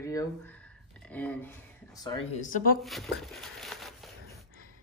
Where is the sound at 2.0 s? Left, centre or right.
Centre.